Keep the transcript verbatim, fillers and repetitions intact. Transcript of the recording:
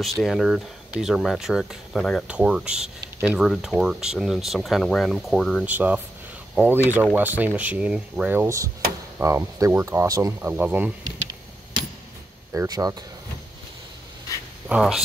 Standard. These are metric. Then I got Torx, inverted Torx, and then some kind of random quarter and stuff. All these are Wesley Machine rails. Um, they work awesome. I love them. Air chuck. Uh,